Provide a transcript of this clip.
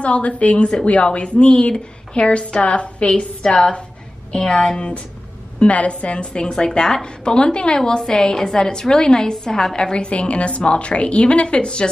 All the things that we always need, hair stuff, face stuff, and medicines, things like that. But one thing I will say is that it's really nice to have everything in a small tray, even if it's just